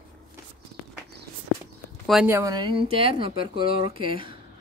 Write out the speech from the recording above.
Poi andiamo nell'interno per coloro che